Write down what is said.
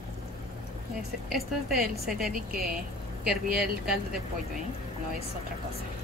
Esto es del celery que herví el caldo de pollo, ¿eh? No es otra cosa.